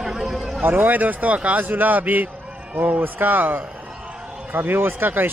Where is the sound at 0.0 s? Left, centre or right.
Centre.